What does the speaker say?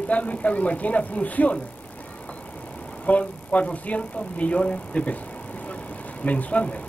Hospital Luis Carlos Mackenna funciona con 400 millones de pesos mensualmente.